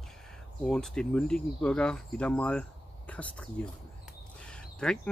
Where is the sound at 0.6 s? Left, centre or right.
Centre.